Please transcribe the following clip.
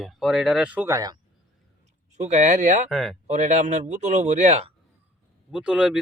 পরে এটারে শুকায়াম, শুকায় হারিয়া পরে এটা আপনার বোতলও ভরিয়া বোতলের।